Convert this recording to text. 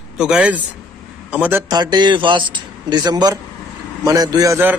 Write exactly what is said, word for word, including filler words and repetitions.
তো গাইজ, আমাদের thirty first December মানে দুই হাজার।